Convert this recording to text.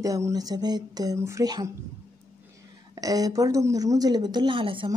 مناسبات مفرحة. برضو من الرموز اللي بتدل على سماع.